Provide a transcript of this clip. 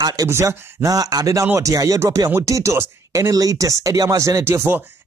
Ebusua na ade na no ɔden a yɛdrop yɛn ho details ɛne latest ɛde ama sɛ ne tiefoɔ.